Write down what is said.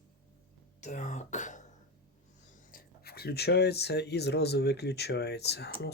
Так. Включається і зразу виключається. Ну,